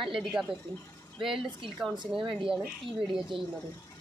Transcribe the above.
Lathika Pepin. World skill കൗൺസിലിന് വേണ്ടിയാണ് ഈ video ചെയ്യുന്നത്.